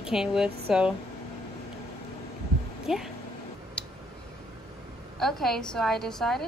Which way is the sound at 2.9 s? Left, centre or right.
Centre.